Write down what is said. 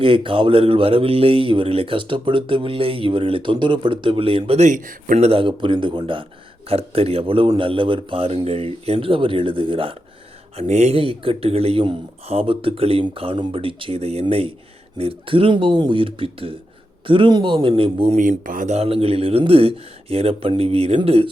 காவலர்கள் வரவில்லை, இவர்களை கஷ்டப்படுத்தவில்லை, இவர்களை தொந்தரவுப்படுத்தவில்லை என்பதை பின்னதாக புரிந்து கொண்டார். கர்த்தர் எவ்வளவு நல்லவர் பாருங்கள் என்று அவர் எழுதுகிறார். அநேக இக்கட்டுகளையும் ஆபத்துக்களையும் காணும்படி செய்த என்னை நீர் திரும்பவும் உயிர்ப்பித்து திரும்பவும் என்னை பூமியின் பாதாளங்களிலிருந்து ஏற பண்ணுவீர் என்று.